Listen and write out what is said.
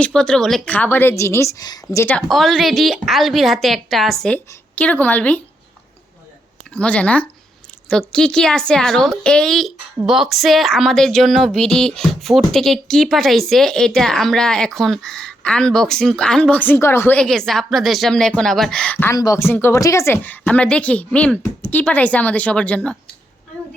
জিনিসপত্র বলে খাবারের জিনিস, যেটা অলরেডি আলবির হাতে একটা আছে। কীরকম আলবি, মজা না? তো কি কি আছে আরও এই বক্সে আমাদের জন্য বিডি ফুড থেকে কি পাঠাইছে, এটা আমরা এখন আনবক্সিং করা হয়ে গেছে, আপনাদের সামনে এখন আবার আনবক্সিং করব, ঠিক আছে? আমরা দেখি মিম কি পাঠাইছে আমাদের সবার জন্য।